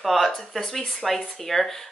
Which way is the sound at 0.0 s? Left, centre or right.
Centre.